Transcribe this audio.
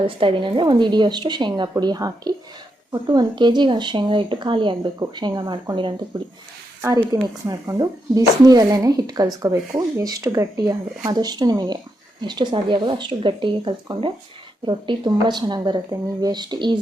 ಕಲಿಸ್ತಾ ಇದ್ದೀನಿ ಅಂದರೆ ಒಂದು ಇಡಿಯಷ್ಟು ಶೇಂಗಾ ಪುಡಿ ಹಾಕಿ, ಒಟ್ಟು 1 ಕೆಜಿಗೆ ಆ ಶೇಂಗಾ ಹಿಟ್ಟು ಖಾಲಿ ಆಗಬೇಕು, ಶೇಂಗಾ ಮಾಡ್ಕೊಂಡಿರೋಂಥ ಪುಡಿ. ಆ ರೀತಿ ಮಿಕ್ಸ್ ಮಾಡಿಕೊಂಡು ಬಿಸಿನೀರಲ್ಲೇ ಹಿಟ್ಟು ಕಲಿಸ್ಕೋಬೇಕು. ಎಷ್ಟು ಗಟ್ಟಿಯಾಗ ಆದಷ್ಟು ನಿಮಗೆ ಎಷ್ಟು ಸಾಧ್ಯ ಆಗೋದು ಅಷ್ಟು ಗಟ್ಟಿಗೆ ಕಲಿಸ್ಕೊಂಡ್ರೆ ರೊಟ್ಟಿ ತುಂಬ ಚೆನ್ನಾಗಿ ಬರುತ್ತೆ. ನೀವು ಎಷ್ಟು ಈಸಿ.